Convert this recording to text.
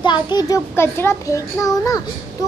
ताकि जब कचरा फेंकना हो ना तो।